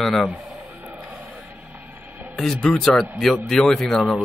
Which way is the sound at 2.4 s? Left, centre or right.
Centre.